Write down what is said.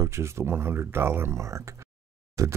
Approaches the $100 mark. The